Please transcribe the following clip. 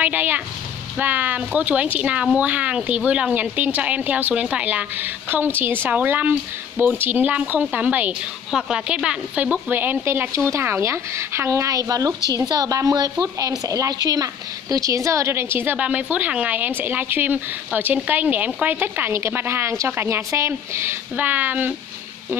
Đây ạ. Và cô chú anh chị nào mua hàng thì vui lòng nhắn tin cho em theo số điện thoại là 0965 495 087 hoặc là kết bạn Facebook với em tên là Chu Thảo nhé. Hàng ngày vào lúc 9 giờ 30 phút em sẽ livestream ạ. Từ 9 giờ cho đến 9 giờ 30 phút hàng ngày em sẽ livestream ở trên kênh để em quay tất cả những cái mặt hàng cho cả nhà xem. Và